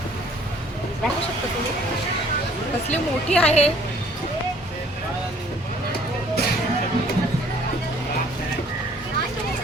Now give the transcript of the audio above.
बघू शकता तुम्ही कसली मोठी आहे.